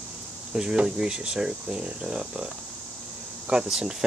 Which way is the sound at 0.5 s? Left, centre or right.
Right.